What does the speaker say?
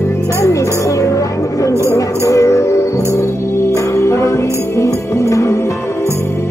I miss you, I'm thinking of you.